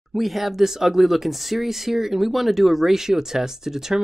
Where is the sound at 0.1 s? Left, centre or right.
Centre.